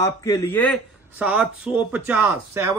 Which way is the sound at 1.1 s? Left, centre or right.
Centre.